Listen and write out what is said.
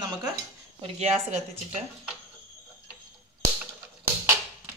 നമുക്ക് ഒരു ഗ്യാസ് കത്തിച്ചിട്ട്.